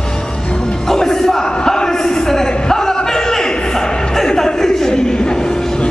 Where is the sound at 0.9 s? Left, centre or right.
Centre.